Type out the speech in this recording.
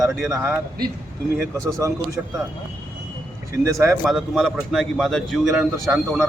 Guardian आहात, तुम्ही हे कसं सहन करू शकता? शिंदे साहेब, माझा तुम्हाला प्रश्न आहे की माझा जीव गेल्यानंतर शांत होणार?